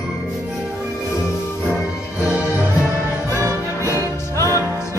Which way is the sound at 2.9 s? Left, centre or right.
Left.